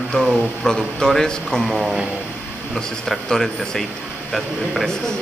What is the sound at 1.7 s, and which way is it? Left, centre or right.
Speech, centre.